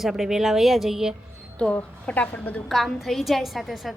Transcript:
આપણે વહેલા વયા જઈએ તો ફટાફટ બધું કામ થઈ જાય, સાથે સાથે.